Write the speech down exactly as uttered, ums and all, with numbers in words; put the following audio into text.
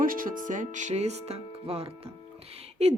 Що це чиста кварта. І